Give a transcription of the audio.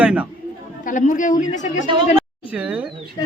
না। তাহলে মুরগি উনি। হচ্ছে।